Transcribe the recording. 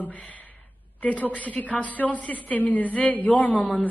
Detoksifikasyon sisteminizi yormamanız.